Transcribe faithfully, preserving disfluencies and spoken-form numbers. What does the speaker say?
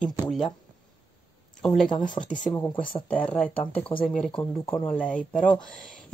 In Puglia. Ho un legame fortissimo con questa terra e tante cose mi riconducono a lei, però.